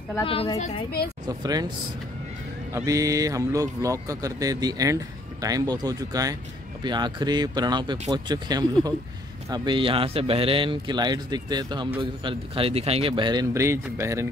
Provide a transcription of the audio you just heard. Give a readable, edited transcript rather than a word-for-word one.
चला तर बघा काय. तो फ्रेंड्स, अभी हम लोग ब्लॉग का करते हैं दी एंड। टाइम बहुत हो चुका है, अभी आखिरी पड़ाव पे पहुंच चुके हैं हम लोग। अभी यहाँ से बहरीन की लाइट्स दिखते हैं तो हम लोग खाली दिखाएंगे बहरीन ब्रिज, बहरीन।